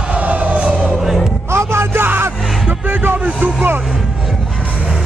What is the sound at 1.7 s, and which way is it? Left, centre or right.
Music, right.